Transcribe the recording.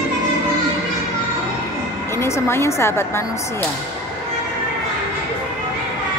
Ini semuanya sahabat manusia.